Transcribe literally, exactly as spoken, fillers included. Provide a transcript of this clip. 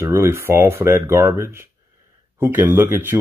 To really fall for that garbage? Who can look at you